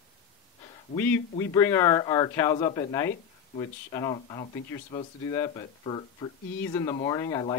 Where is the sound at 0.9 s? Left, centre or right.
Centre.